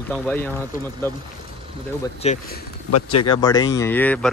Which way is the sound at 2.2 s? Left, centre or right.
Left.